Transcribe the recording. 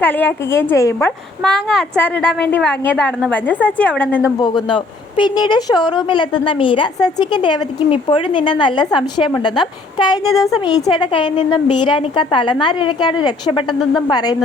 കളിയാക്കുകയും ചെയ്യുമ്പോൾ മാങ്ങ അച്ചാറിടാൻ വേണ്ടി വാങ്ങിയതാണെന്ന് പറഞ്ഞ് സച്ചി അവിടെ നിന്നും പോകുന്നു. പിന്നീട് ഷോറൂമിലെത്തുന്ന മീര സച്ചിക്കും രേവതിക്കും ഇപ്പോഴും നിന്നെ നല്ല സംശയമുണ്ടെന്നും കഴിഞ്ഞ ദിവസം ഈച്ചയുടെ കയ്യിൽ നിന്നും ബീരാനിക്ക തലനാരിഴയ്ക്കാണ് രക്ഷപ്പെട്ടതെന്നും പറയുന്നു.